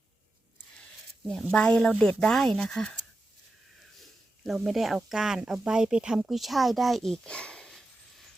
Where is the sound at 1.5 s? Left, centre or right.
Centre.